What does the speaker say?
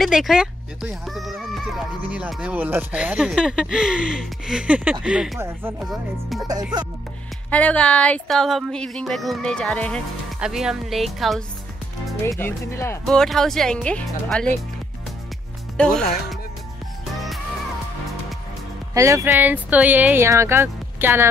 देखो यार, ये तो यहाँ से बोला था नीचे गाड़ी भी नहीं लाते हैं, बोल रहा था यार ये। मेरे को ऐसा लगा, ऐसा। हेलो गाइस, तो अब हम इवनिंग में घूमने जा रहे हैं। अभी हम lake house, boat house जाएंगे और लेक तो हेलो फ्रेंड्स, तो ये यहाँ का क्या नाम।